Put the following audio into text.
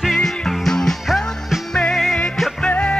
Help to make a better.